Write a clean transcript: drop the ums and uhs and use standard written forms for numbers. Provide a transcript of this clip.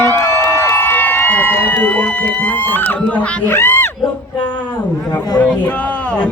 สวัสดีอย่างเป็นทางการกับพี่น้องเขตร่มเกล้า ครับ พี่น้องเขต